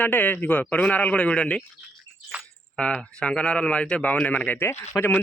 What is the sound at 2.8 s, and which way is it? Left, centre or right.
A man's voice, left.